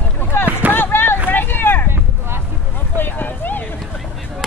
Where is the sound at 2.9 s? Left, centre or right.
Left.